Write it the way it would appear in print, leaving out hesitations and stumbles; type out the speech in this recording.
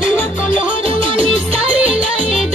कलहर वाली साड़ी।